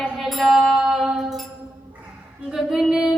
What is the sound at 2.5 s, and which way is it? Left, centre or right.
Female singing, centre.